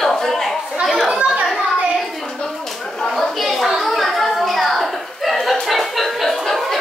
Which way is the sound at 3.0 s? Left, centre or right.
Centre.